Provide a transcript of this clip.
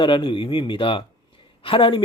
라는 의미입니다. 하나님의